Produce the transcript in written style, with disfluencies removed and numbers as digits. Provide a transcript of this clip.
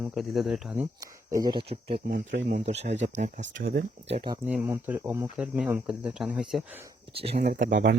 অমুকের দিলে ধরে টানি। এই যে একটা ছোট্ট এক মন্ত্র, এই মন্ত্রের সাহায্যে আপনার কাজটি হবে। তো এটা আপনি মন্ত্র অমুকের মেয়ে অমুকের দিলে টানি হয়েছে, সেখানে তার বাবার।